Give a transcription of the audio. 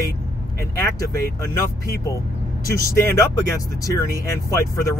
And activate enough people to stand up against the tyranny and fight for their